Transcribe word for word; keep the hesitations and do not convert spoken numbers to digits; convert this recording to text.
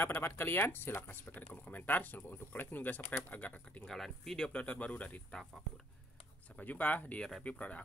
Pendapat kalian? Silahkan sampaikan di kolom komentar. Jangan lupa untuk like juga subscribe agar tak ketinggalan video video terbaru dari Tafakur. Sampai jumpa di review produk.